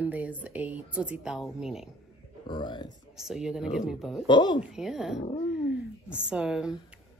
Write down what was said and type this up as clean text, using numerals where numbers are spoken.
There's a Tsotsitaal meaning. Right. So you're gonna give me both. Both? Yeah. So.